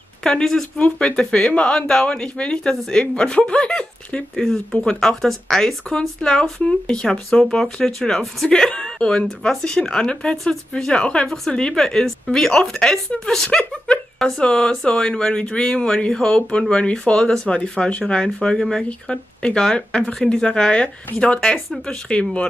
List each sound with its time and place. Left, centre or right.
0.2 s speech: centre
0.7 s speech: centre
10.7 s speech: centre